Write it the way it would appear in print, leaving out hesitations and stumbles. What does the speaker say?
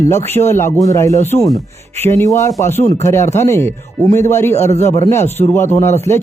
लक्ष लागून राहिलं असून शनिवारपासून खऱ्या अर्थाने उमेदवारी अर्ज भरण्यास सुरुवात होणार असल्याचे.